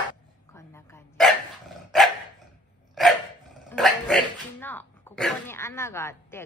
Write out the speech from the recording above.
こんな感じ。上のここに穴があって。